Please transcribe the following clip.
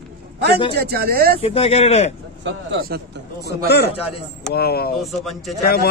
45. कितना कैरेट है? 70. 245. वाह वाह. 245.